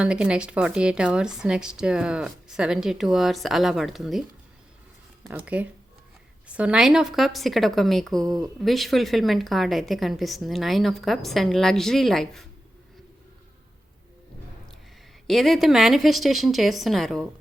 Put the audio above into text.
అందుకే next 48 hours, next 72 hours అలా పడుతుంది. Okay, so 9 of cups, ఇక్కడ ఒక మీకు wish fulfilment card అయితే కనిపిస్తుంది. 9 of cups and luxury life. ఏదైతే మేనిఫెస్టేషన్ చేస్తున్నారో.